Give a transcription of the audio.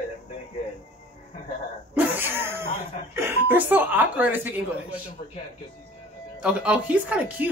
I'm doing good. They're so awkward to speak English. Question for Ken, because he's kind of Oh, he's kind of cute.